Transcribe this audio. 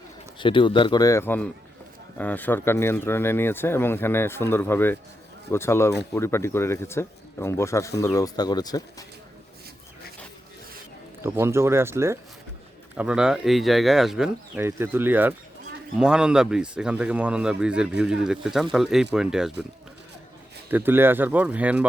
সেটি উদ্ধার করে এখন সরকার নিয়ন্ত্রণে নিয়েছে এবং এখানে সুন্দরভাবে গোছালো এবং পরিপাটি করে রেখেছে এবং বসার সুন্দর ব্যবস্থা করেছে। তো পঞ্চগড়ে আসলে আপনারা এই জায়গায় আসবেন, এই তেঁতুলিয়ার মহানন্দা ব্রিজ। এখান থেকে মহানন্দা ব্রিজের ভিউ যদি দেখতে চান তাহলে এই পয়েন্টে আসবেন। তেঁতুলিয়া আসার পর ভ্যান বা